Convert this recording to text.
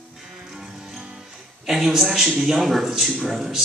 And he was actually the younger of the two brothers.